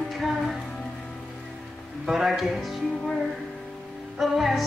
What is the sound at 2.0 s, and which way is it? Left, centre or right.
Music, centre.